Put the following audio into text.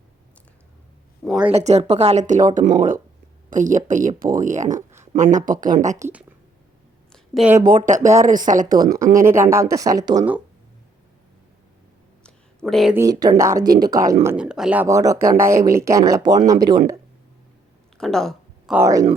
മോളുടെ ചെറുപ്പകാലത്തിലോട്ട് മോള് പയ്യെ പയ്യെ പോവുകയാണ്. മണ്ണപ്പൊക്കെ ഉണ്ടാക്കി. ദേ ബോട്ട് വേറൊരു സ്ഥലത്ത് വന്നു. അങ്ങനെ രണ്ടാമത്തെ സ്ഥലത്ത് വന്നു. ഇവിടെ എഴുതിയിട്ടുണ്ട് അർജൻറ്റ് കാൾ എന്ന് പറഞ്ഞിട്ടുണ്ട്. വല്ല അപകടമൊക്കെ ഉണ്ടായാൽ വിളിക്കാനുള്ള ഫോൺ നമ്പരും ഉണ്ട്. കണ്ടോ, കോൾ എന്ന്.